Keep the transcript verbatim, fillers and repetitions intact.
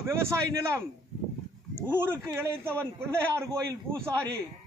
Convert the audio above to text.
விவசாய நிலம். ஊருக்கு இழைத்தவன் பிள்ளையார் கோயில் பூசாரி.